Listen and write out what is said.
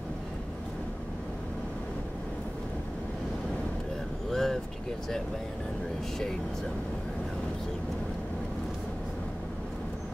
But I'd love to get that van under a shade somewhere. I see more.